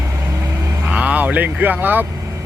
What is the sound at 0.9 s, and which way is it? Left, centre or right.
Vehicle, centre.